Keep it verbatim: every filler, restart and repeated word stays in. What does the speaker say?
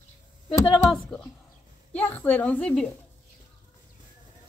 بیا در باز کن. یخ زیران زی بیا.